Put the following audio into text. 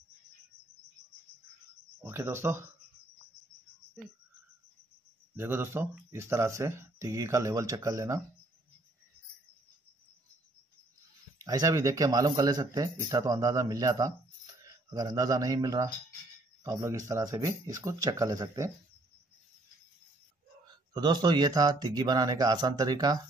Okay दोस्तों, देखो दोस्तों इस तरह से तिग्गी का लेवल चेक कर लेना। ऐसा भी देख के मालूम कर ले सकते हैं, इतना तो अंदाज़ा मिल जाता। अगर अंदाज़ा नहीं मिल रहा तो आप लोग इस तरह से भी इसको चेक कर ले सकते हैं। तो दोस्तों ये था तिग्गी बनाने का आसान तरीका।